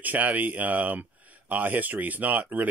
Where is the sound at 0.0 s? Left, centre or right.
Right.